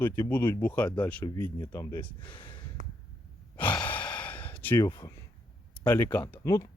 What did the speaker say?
І будуть бухати далі в Відні там десь. Чи в Аліканте. Ну,